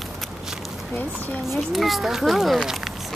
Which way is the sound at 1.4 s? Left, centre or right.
Centre.